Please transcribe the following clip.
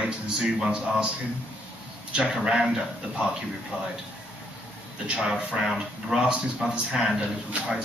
To the zoo once asked him. Jacaranda, the Parkie replied. The child frowned, grasped his mother's hand a little tighter.